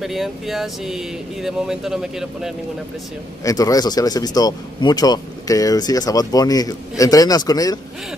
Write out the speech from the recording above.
Experiencias y de momento no me quiero poner ninguna presión. En tus redes sociales he visto mucho que sigues a Bad Bunny. ¿Entrenas con él?